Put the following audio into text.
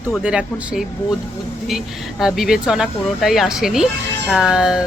তো ওদের এখন সেই বোধ বুদ্ধি বিবেচনা কোনোটাই আসেনি।